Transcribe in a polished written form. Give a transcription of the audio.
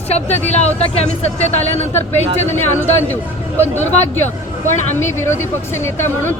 शब्द दिला होता की आम्ही सत्तेत आल्यानंतर पेन्शन आणि अनुदान देऊ, पण दुर्भाग्य, पण आम्ही विरोधी पक्ष नेता म्हणून.